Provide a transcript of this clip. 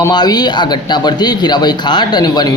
આવી. આ ઘટના પરથી ખીરાભાઈ ખાંટ અને વન